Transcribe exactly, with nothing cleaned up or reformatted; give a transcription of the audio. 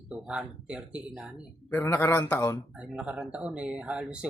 two hundred thirty inani. Pero nakaraang taon, Ay, nung nakarang taon eh, halos.